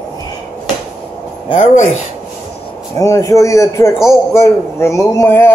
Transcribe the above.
Alright, I'm going to show you a trick. Oh, gotta remove my hat.